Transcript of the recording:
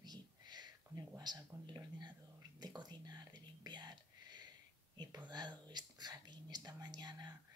Con el WhatsApp, con el ordenador, de cocinar, de limpiar. He podado el jardín esta mañana.